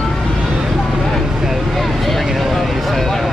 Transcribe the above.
Spring Hill, and he said,